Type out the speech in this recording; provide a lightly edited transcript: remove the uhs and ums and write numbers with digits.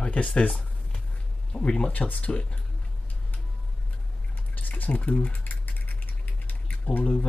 I guess there's not really much else to it. Just get some glue all over.